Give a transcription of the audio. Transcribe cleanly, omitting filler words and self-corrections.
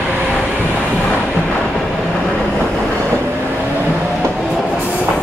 (no speech)